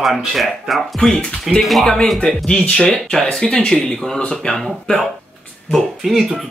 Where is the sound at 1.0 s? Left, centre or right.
Centre.